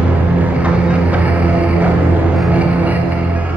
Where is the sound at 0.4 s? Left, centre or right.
Right.